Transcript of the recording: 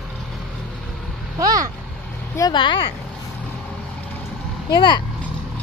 Hoa, ya ba. Ya ba.